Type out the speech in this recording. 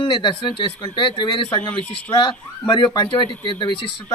దర్శనం చేసుకుంటే త్రివేణి సంఘం విశిష్టత మరియు పంచవటి తీర్థ విశిష్టత.